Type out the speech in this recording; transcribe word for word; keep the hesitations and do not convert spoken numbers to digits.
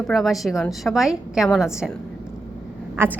প্রবাসীগণ, সবাই কেমন আছেন? আজকে।